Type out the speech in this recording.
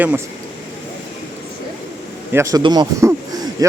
Я ще думав, я